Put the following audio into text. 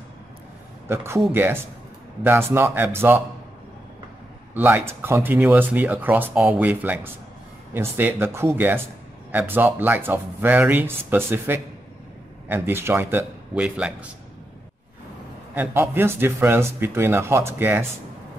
The cool gas does not absorb light continuously across all wavelengths. Instead, the cool gas absorbs light of very specific and disjointed wavelengths. An obvious difference between a hot gas